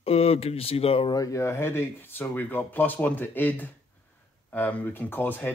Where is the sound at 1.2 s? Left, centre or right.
Left.